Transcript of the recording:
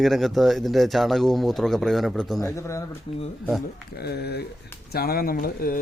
രംഗത്ത് ഇതിന്റെ ചാണകവും മൂത്രമൊക്കെ പ്രയോജനപ്പെടുത്തുന്നത്? ഇത് പ്രയോജനപ്പെടുത്തുന്നത് നമ്മൾ ചാണകം നമ്മൾ